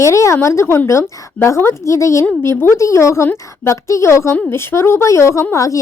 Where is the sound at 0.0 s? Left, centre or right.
Left.